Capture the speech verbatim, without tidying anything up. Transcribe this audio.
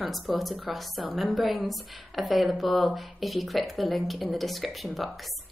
Transport Across Cell Membranes, available if you click the link in the description box.